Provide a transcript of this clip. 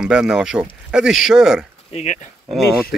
Benne a sok. Ez is sör? Igen. Ah, ott.